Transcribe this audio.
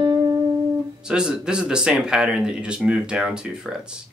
So this is the same pattern that you just move down 2 frets.